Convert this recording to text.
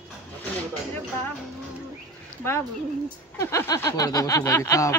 বাবু বাবু করে দেবো সবাইকে।